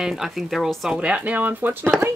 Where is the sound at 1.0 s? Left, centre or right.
Right.